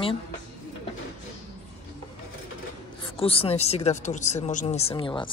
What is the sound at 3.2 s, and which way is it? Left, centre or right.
Speech, centre.